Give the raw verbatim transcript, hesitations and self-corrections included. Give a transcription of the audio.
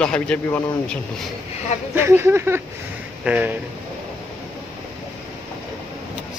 হাবিজাবি বানানোর জন্য। হ্যাঁ।